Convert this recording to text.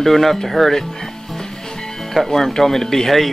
Do enough to hurt it. Cutworm told me to behave.